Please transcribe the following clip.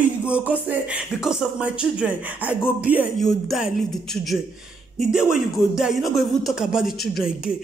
You go come say, because of my children, I go bear. You die, leave the children. The day wey you go die, you no go even talk about the children again.